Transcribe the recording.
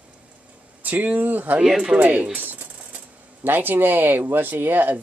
200 parades. 1988 was the year of